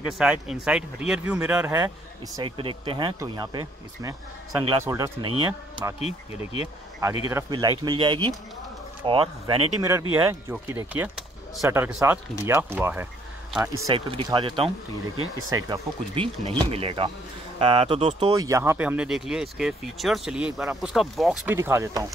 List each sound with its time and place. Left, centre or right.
0.2 s speech: centre
2.3 s speech: right
5.9 s speech: left
7.2 s speech: centre
10.1 s speech: centre
13.8 s speech: right; by 21.5 s centre
21.5 s speech: centre